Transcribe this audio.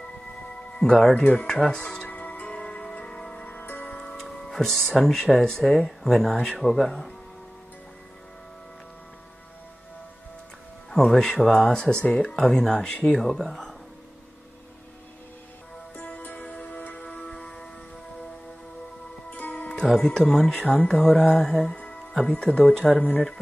Guard your trust. फिर संशय से विनाश होगा, विश्वास से अविनाशी होगा। तो अभी तो मन शांत हो रहा है, अभी तो 2-4 मिनट।